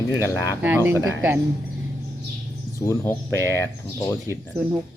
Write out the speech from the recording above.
คือกันลาของ 51 คือกัน 068ของพระอาทิตย์น่ะ 06